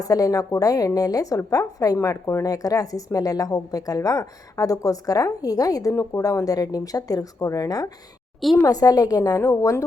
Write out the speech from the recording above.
ಮಸಾಲೆನ ಕೂಡ ಎಣ್ಣೆಯಲ್ಲೇ ಸ್ವಲ್ಪ ಫ್ರೈ ಮಾಡ್ಕೊಳ್ಳೋಣ, ಯಾಕಂದರೆ ಹಸಿ ಸ್ಮೆಲ್ಲೆಲ್ಲ ಹೋಗಬೇಕಲ್ವಾ, ಅದಕ್ಕೋಸ್ಕರ. ಈಗ ಇದನ್ನು ಕೂಡ ಒಂದೆರಡು ನಿಮಿಷ ತಿರುಗಿಸ್ಕೊಳ್ಳೋಣ. ಈ ಮಸಾಲೆಗೆ ನಾನು ಒಂದು